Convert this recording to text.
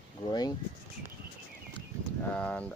Growing, and